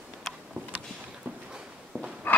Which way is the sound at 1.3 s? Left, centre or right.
Right.